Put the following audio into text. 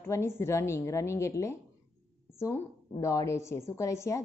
One is running. Running એટલે શું? દોડે છે. શું કરે છે આ?